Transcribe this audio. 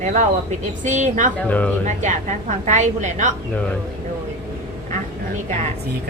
ได้เว้าว่าเป็น FC เนาะ โดย ที่มาจากทางฝั่งไทยพู้นแหละเนาะ โดย โดย อ่ะ มื้อนี้ก็ FC ก